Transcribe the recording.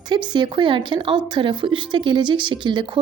Tepsiye koyarken alt tarafı üste gelecek şekilde.